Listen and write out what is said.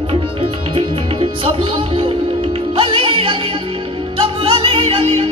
सब Ali Ali, तब Ali Ali.